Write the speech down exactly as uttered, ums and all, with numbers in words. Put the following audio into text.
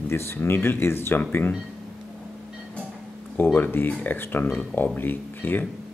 This needle is jumping over the external oblique here.